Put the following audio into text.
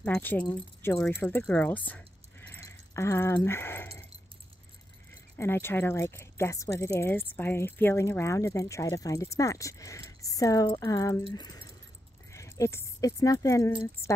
matching jewelry for the girls. And I try to like guess what it is by feeling around and then try to find its match. So it's nothing special.